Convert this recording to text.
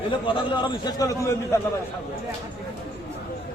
এগুলো কথাগুলো আরো বিশ্বাস করলে তুমি এমনি ফেললাম।